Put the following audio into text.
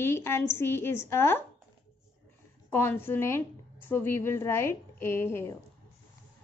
And C is a consonant, so we will write A here.